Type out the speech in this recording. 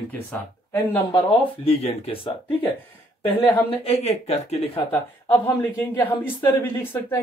के साथ, N number of ligand के साथ, ठीक है। पहले हमने एक एक करके लिखा था, अब हम लिखेंगे, हम इस तरह भी लिख सकते हैं।